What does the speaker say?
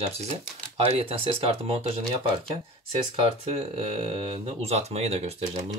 Size. Ayrıyeten ses kartı montajını yaparken ses kartını uzatmayı da göstereceğim.